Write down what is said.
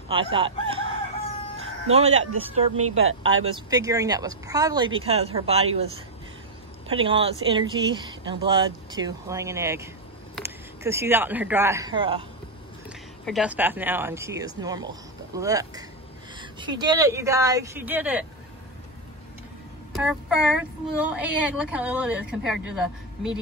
I thought, normally that disturbed me, but I was figuring that was probably because her body was putting all its energy and blood to laying an egg. Because she's out in her dustbath now, and she is normal. But look, she did it, you guys. She did it. Her first little egg. Look how little it is compared to the